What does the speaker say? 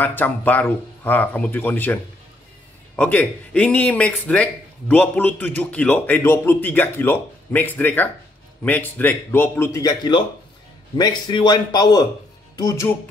Macam baru. Ha, kamu tengok condition. Okey, ini max drag 27 kilo, eh, 23 kilo. Max drag ah. Max drag 23 kilo. Max rewind power 70.